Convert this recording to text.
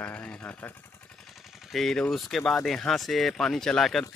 है यहाँ तक। फिर उसके बाद यहाँ से पानी चलाकर।